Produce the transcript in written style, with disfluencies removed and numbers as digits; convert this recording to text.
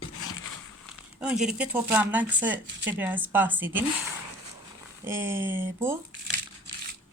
Öncelikle toprağımdan kısaca biraz bahsedeyim. Bu.